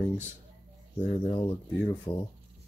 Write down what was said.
There, they all look beautiful.